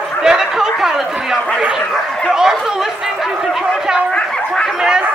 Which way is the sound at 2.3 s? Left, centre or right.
Centre.